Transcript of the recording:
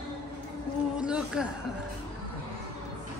Oh, look.